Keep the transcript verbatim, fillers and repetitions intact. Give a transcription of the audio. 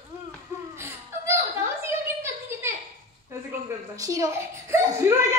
अब तो बताओ शीरो कितना कितने ऐसे कौन करता है? शीरो। शीरो है क्या?